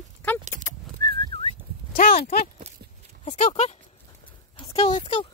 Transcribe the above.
Come. Talon, come on. Let's go, come on. Let's go, let's go.